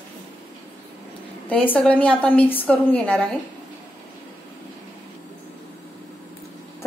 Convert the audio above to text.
तर हे सगळं मी आता मिक्स करून घेणार आहे.